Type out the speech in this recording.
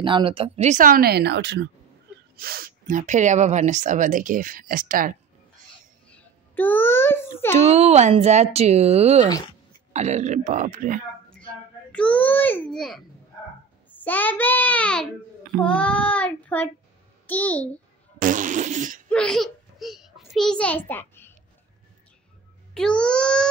आउनु त, रिसाउने होइन, उठ्नु। फेरि अब भन्नुहोस्, अबदेखि स्टार्ट। 2 2 1 जा 2। अरे अरे बाप रे। 2 7 4 14। फिर से स्टार्ट। 2।